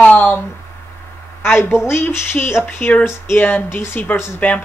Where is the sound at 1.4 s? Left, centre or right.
Left.